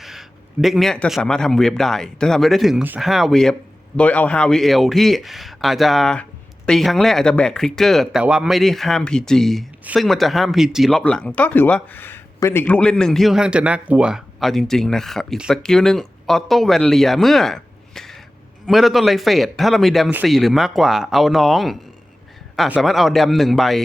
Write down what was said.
Deck เนี้ยจะสามารถทำ wave ได้ จะทำ wave ได้ถึง 5 wave โดยเอาฮาวิเอลที่อาจจะตีครั้งแรกอาจจะแบก trigger แต่ว่าไม่ได้ห้าม PG ซึ่งมันจะห้าม PG รอบหลัง ก็ถือว่าเป็นอีกลูกเล่นหนึ่งที่ค่อนข้างจะน่ากลัว เอาจริง ๆ นะครับ อีก skill หนึ่ง Auto Van Rear เมื่อเริ่มต้น ride phase ถ้าเรามี dam 4หรือมากกว่า เอาน้อง สามารถเอา dam หนึ่งใบ